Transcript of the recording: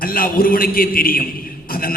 அல்லாஹ் ஒருவனுக்கே தெரியும். அதனால்.